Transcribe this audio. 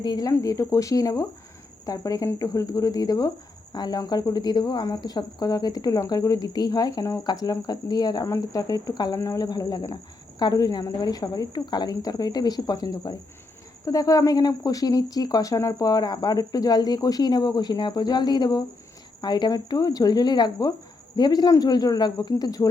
দিয়ে দিলাম, দিয়ে একটু কষিয়ে নেবো। তারপরে এখানে একটু হলুদ গুঁড়ো দিয়ে দেবো আর লঙ্কার গুঁড়ো দিয়ে দেবো। আমার তো সব তরকারিতে একটু লঙ্কার গুঁড়ো দিতেই হয়, কেন কাঁচা লঙ্কা দিয়ে আর আমাদের তরকারি একটু কালার না হলে ভালো লাগে না কারোরই না, আমাদের বাড়ির সবারই একটু কালারিং তরকারিটা বেশি পছন্দ করে। তো দেখো আমি এখানে কষিয়ে নিচ্ছি, কষানোর পর আবার একটু জল দিয়ে কষিয়ে নেবো, কষিয়ে নেওয়ার পর জল দিয়ে দেবো। আর এটা আমি একটু ঝোলঝোলই রাখবো, ভেবেছিলাম ঝোল ঝোল রাখবো, কিন্তু ঝোল।